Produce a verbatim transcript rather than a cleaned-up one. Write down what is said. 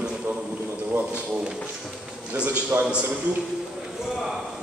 Напевно, буду надавати слово для зачитання Середюк.